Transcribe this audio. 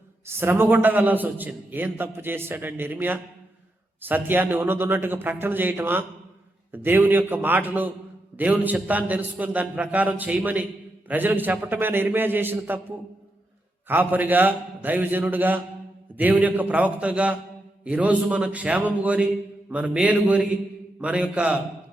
శ్రమ గుండా వెళ్ళాల్సి వచ్చింది. ఏం తప్పు చేశాడండి యిర్మీయా? సత్యాన్ని ఉన్నదున్నట్టుగా ప్రకటన చేయటమా? దేవుని యొక్క మాటలు, దేవుని చిత్తాన్ని తెలుసుకొని దాని ప్రకారం చేయమని ప్రజలకు చెప్పటమే యిర్మీయా చేసిన తప్పు? కాపరిగా, దైవజనుడిగా, దేవుని యొక్క ప్రవక్తగా ఈరోజు మన క్షేమం కోరి, మన మేలు కోరి, మన యొక్క